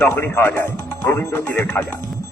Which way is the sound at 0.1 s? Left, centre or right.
Left.